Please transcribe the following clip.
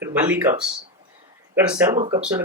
ఇక్కడ మళ్ళీ కప్స్. ఇక్కడ seven of cups.